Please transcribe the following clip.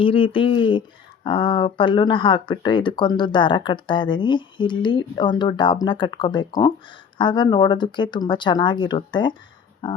ಈ ರೀತಿ ಪಲ್ಲುನ ಹಾಕಿಬಿಟ್ಟು ಇದಕ್ಕೊಂದು ದಾರ ಕಟ್ತಾ ಇದ್ದೀನಿ. ಇಲ್ಲಿ ಒಂದು ಡಾಬ್ನ ಕಟ್ಕೋಬೇಕು, ಆಗ ನೋಡೋದಕ್ಕೆ ತುಂಬ ಚೆನ್ನಾಗಿರುತ್ತೆ.